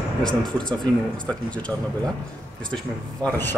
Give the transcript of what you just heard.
Jestem twórcą filmu Ostatni ludzie Czarnobyla. Jesteśmy w Warszawie.